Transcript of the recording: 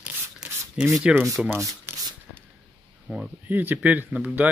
Имитируем туман. Вот. И теперь наблюдаем.